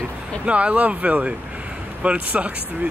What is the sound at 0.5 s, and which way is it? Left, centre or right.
Speech, right.